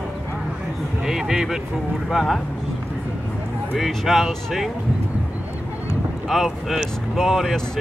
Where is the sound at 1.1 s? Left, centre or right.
Centre.